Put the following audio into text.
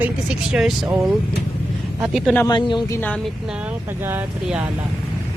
26 years old. At ito naman yung ginamit ng taga Triala.